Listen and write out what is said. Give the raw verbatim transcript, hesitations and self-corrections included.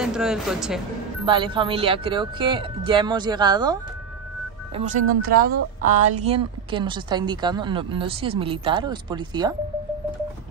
Dentro del coche. Vale, familia, creo que ya hemos llegado. Hemos encontrado a alguien que nos está indicando, no, no sé si es militar o es policía.